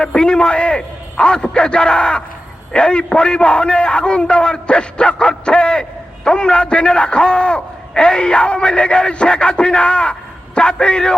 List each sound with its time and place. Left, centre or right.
0.0 s a man's voice: left